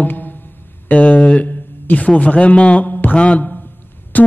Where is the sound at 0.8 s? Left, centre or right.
Left.